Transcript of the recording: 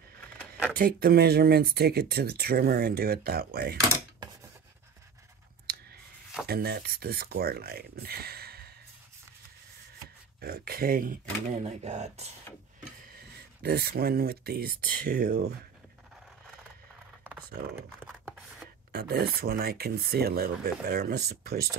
Take the measurements, take it to the trimmer, and do it that way. And that's the score line. Okay, and then I got this one with these two. So now this one I can see a little bit better. I must have pushed